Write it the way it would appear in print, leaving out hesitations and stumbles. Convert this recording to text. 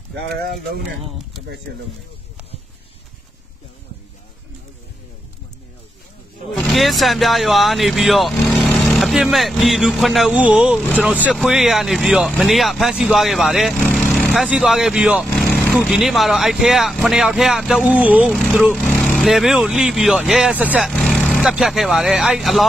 ဒါရလုံးနဲ့စပယ်ရှယ်လုံးနဲ့ ကင်းစံပြရွာနေပြီးတော့ အပြစ်မဲ့ပြည်သူ9ဦးကို ကျွန်တော်စစ်ခွေးရနေပြီးတော့ မနေ့ကဖမ်းဆီးသွားခဲ့ပါတယ်။ ဖမ်းဆီးသွားခဲ့ပြီးတော့ ခုဒီနေ့မှာတော့ အဲ့ထဲက9ယောက်ထဲကတဦးကို သူတို့လေဘေးကိုလှီးပြီးတော့ ရဲရဲဆက်ဆက်တပ်ဖြတ်ခဲ့ပါတယ်။ အဲ့အလောင်း